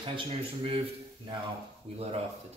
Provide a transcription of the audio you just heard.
Tensioner's removed. Now we let off the